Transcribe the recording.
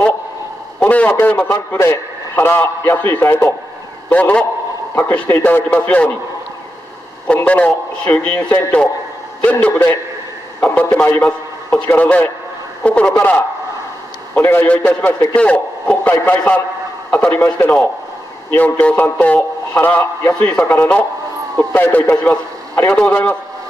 この和歌山3区で原康久へとどうぞ託していただきますように、今度の衆議院選挙、全力で頑張ってまいります。お力添え、心からお願いをいたしまして、今日国会解散あたりましての日本共産党原康久からの訴えといたします。ありがとうございます。